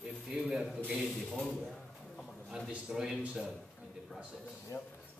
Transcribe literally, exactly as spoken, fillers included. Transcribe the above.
If he were to gain the whole world and destroy himself in the process? Yep.